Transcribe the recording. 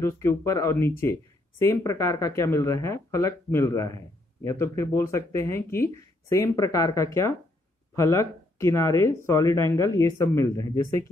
उसके ऊपर और नीचे सेम प्रकार का क्या मिल रहा है, फलक मिल रहा है, या तो फिर बोल सकते हैं कि सेम प्रकार का क्या फलक, किनारे, सॉलिड एंगल, ये सब मिल रहे हैं। जैसे कि।